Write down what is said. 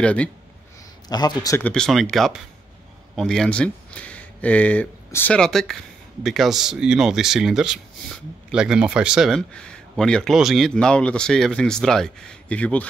Ready. I have to check the piston gap on the engine. Ceratec, because you know these cylinders, like the 157, when you're closing it, now let us say everything is dry. If you put